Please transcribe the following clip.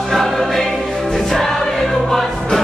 Struggling to tell you what's the